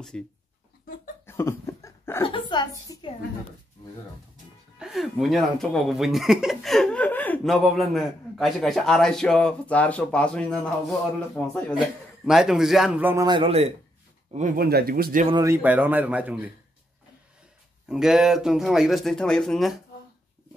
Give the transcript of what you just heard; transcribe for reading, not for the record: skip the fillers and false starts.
Si. Munya rang thoko go bunyi. Nogo blan kaisa kaisa 250, 400, 500 hina na hogo orle 50 baje. Nai tong di je an vlog na nai role. Bun bon jati kus je bono ri pai ro nai nai tong di. Hingke chwng thang lai res, thang lai res.